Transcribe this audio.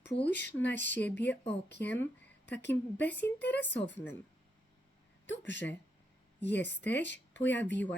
Spójrz na siebie okiem takim bezinteresownym. Dobrze, jesteś, pojawiłaś.